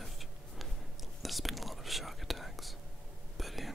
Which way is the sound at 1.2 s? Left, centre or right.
Centre.